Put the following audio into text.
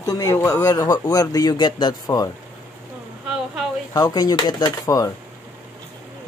To me, where do you get that for? Oh, how it How can you get that for?